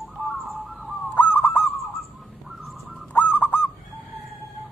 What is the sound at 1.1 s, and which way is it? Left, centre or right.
Goose, left.